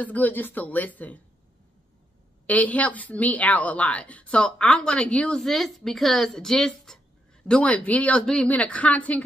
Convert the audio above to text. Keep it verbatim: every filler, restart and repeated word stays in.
It's good just to listen. It helps me out a lot. So I'm gonna use this because just doing videos, being, being a content